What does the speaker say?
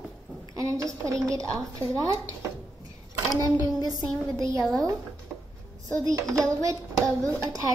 And I'm just putting it after that. And I'm doing the same with the yellow. So the yellow bit will attach.